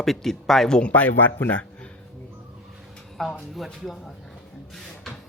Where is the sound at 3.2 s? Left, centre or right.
Centre.